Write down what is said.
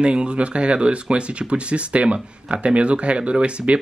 Nenhum dos meus carregadores com esse tipo de sistema. Até mesmo o carregador USB.